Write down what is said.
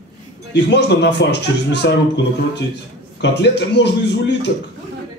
Их можно на фарш через мясорубку накрутить. Котлеты можно из улиток.